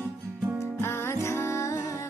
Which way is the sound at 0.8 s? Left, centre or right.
Left.